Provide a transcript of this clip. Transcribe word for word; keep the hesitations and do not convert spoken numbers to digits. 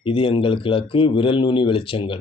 இது எங்கள் கிழக்கு, விரல் நுனி வெளிச்சங்கள்.